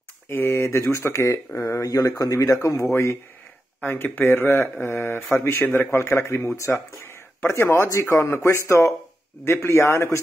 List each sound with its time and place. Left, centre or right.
0.3 s speech: left
3.8 s speech: left
7.6 s speech: left
9.4 s speech: left